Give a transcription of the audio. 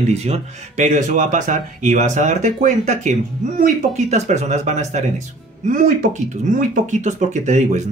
Bendición, pero eso va a pasar y vas a darte cuenta que muy poquitas personas van a estar en eso. Muy poquitos, muy poquitos, porque te digo, es